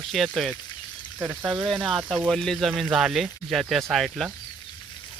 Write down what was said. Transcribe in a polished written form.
येतोय. तर सगळे ना आता वल्ली जमीन झाली ज्या त्या साईडला.